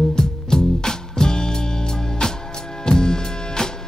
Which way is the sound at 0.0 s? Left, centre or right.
Centre.